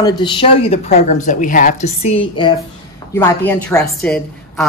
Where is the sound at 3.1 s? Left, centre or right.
Centre.